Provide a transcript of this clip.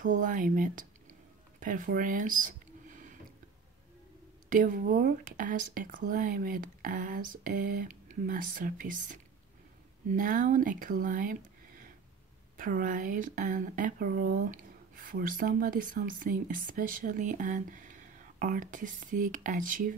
Acclaimed. Preference. The work as acclaimed as a masterpiece. Noun, acclaim, praise and approval for somebody, something, especially an artistic achievement.